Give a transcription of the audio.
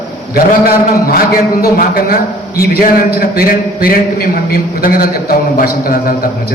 గర్వకారణం మాకెంత ఉందో మాకన్నా ఈ విజయాన్ని అందించిన పేరెంట్ మేము కృతజ్ఞతలు చెప్తా ఉన్నాం భాష్యం కళాశాల తరఫున.